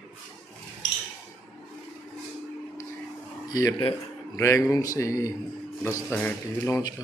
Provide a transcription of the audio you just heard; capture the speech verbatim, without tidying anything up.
ये drawing room से ही रास्ता है टीवी लॉन्च का।